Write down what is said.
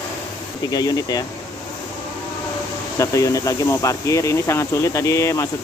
3 unit ya. Satu unit lagi mau parkir. Ini sangat sulit tadi masuk.